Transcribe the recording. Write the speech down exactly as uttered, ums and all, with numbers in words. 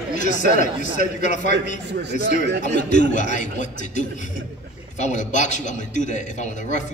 You just said it. You said you're gonna fight me. Let's do it. I'm gonna do what I want to do. If I want to box you, I'm gonna do that. If I want to rough you.